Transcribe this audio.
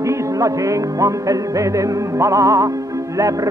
Dis la gent quand el veden balà, l'è.